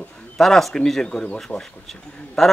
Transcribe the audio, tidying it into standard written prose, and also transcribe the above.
তারা আজকে নিজের ঘরে বসবাস করছে। তারা।